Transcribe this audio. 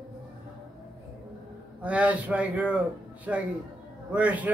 I asked my girl, Sagi, where should